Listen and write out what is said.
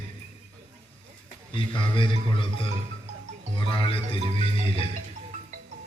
ഈ കാവേരിക്കുളത്ത് കോറാളി തിരുമേനിയിൽ.